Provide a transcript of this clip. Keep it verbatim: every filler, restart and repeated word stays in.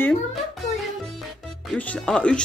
Üç, aa, üç.